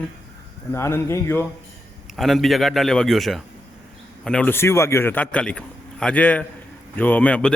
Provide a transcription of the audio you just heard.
અને આનંદ ક્યાં ગયો? આનંદ બીજા ગાડા લેવા ગયો છે અને ઓલું સીવવા ગયો છે તાત્કાલિક. આજે જો અમે બધા.